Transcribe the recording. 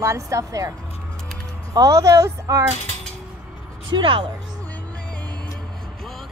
Lot of stuff there. All those are $2.